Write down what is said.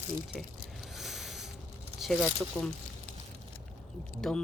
이제 제가 조금 너무.